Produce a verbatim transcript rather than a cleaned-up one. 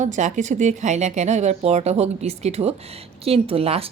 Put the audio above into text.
যা কিছু দিয়ে খাই না কেন, এবার পরোটা হোক বিস্কিট হোক, কিন্তু লাস্ট।